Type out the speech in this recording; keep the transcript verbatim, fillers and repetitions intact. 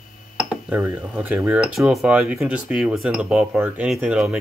There we go. Okay, we are at two oh five. You can just be within the ballpark. Anything that'll make